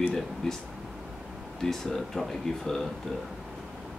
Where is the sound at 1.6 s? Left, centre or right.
Centre.